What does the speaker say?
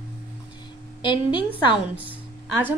Ending sounds. आज हम